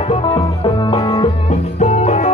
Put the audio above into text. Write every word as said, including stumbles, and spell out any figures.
(no speech)